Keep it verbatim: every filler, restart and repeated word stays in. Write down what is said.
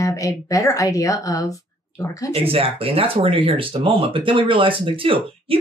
Have a better idea of your country. Exactly. And that's what we're going to do here in just a moment. But then we realized something too. You